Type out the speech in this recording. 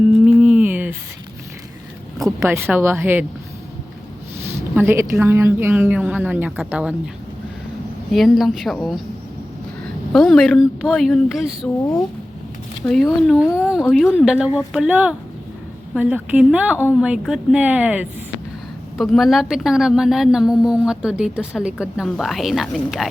Miss. Kupay sa wahed. Maliit lang yung ano niya, katawan niya. Ayan lang siya, oh. Oh, mayroon pa. Yun, guys, oh. Ayun, oh. Ayun, dalawa pala. Malaki na. Oh my goodness. Pag malapit ng Ramadan, namumunga to dito sa likod ng bahay namin, guys.